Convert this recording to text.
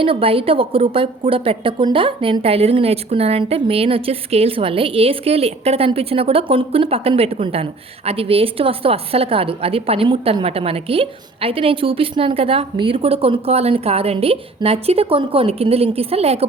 నేను బయట ఒక్క రూపాయి కూడా పెట్టకుండా నేను టైలరింగ్ నేర్చుకున్నానంటే మెయిన్ వచ్చే స్కేల్స్ వల్లే. ఏ స్కేల్ ఎక్కడ కనిపించినా కూడా కొనుక్కుని పక్కన పెట్టుకుంటాను. అది వేస్ట్ వస్తువు అస్సలు కాదు, అది పనిముట్టు అనమాట మనకి. అయితే నేను చూపిస్తున్నాను కదా, మీరు కూడా కొనుక్కోవాలని కాదండి, నచ్చితే కొనుక్కోండి, కింద లింక్ ఇస్తాను, లేకపోతే.